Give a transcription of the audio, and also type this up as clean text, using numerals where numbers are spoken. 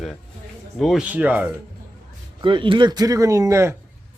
No CR. 그 electric은 있네.